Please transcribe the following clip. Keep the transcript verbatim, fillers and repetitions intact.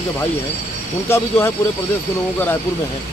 के भाई हैं, उनका भी जो है पूरे प्रदेश के लोगों का रायपुर में है।